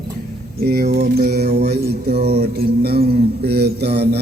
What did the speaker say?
เอวะเมวะ อิโต ทินนัง เปตานั